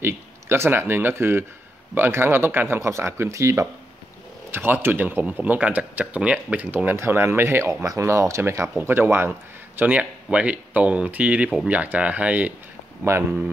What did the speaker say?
อีกลักษณะหนึ่งก็คือบางครั้งเราต้องการทำความสะอาดพื้นที่แบบ เฉพาะจุดอย่างผมต้องการจากตรงนี้ไปถึงตรงนั้นเท่านั้นไม่ให้ออกมาข้างนอกใช่ไหมครับผมก็จะวางเจ้าเนี้ยไว้ตรงที่ที่ผมอยากจะให้ มัน